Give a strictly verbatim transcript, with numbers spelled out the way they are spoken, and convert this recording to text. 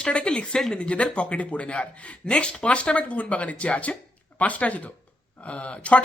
League shield নিজেদের পকেটে পড়ে নেওয়ার। নেক্সট পাঁচটা ম্যাচ মোহনবাগানের যে আছে, পাঁচটা আছে তো, ছটা।